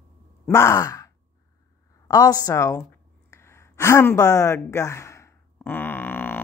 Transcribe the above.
Bah! Also, humbug.